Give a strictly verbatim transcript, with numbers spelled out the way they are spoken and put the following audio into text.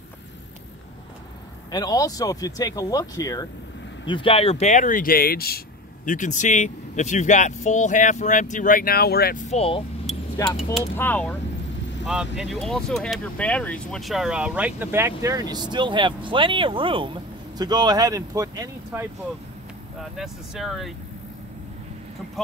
And also, if you take a look here, you've got your battery gauge. You can see if you've got full, half, or empty. Right now we're at full. It's got full power. Um, and you also have your batteries, which are, uh, right in the back there, and you still have plenty of room to go ahead and put any type of, uh, necessary component.